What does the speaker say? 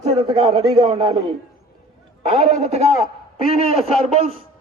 జతగా రెడీగా ఉండాలి. ఆరో జతగా PVSR bulls.